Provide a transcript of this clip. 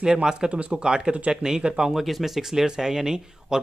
Layer mask है तो मैं इसको काट के तो चेक नहीं कर पाऊंगा कि इसमें 6 लेयर्स है या नहीं। और।